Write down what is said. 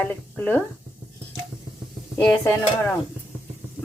యాలకులు వేసాను.